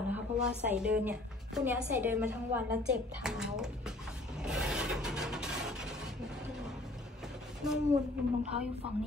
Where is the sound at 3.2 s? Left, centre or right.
Centre.